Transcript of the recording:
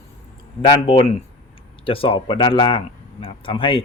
ด้านบน จะสอบกว่าด้านล่างนะครับทำให้